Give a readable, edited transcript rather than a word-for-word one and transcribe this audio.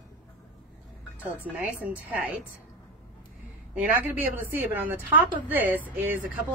Till it's nice and tight. And you're not going to be able to see it, but on the top of this is a couple